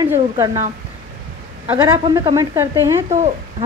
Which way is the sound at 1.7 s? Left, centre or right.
Centre.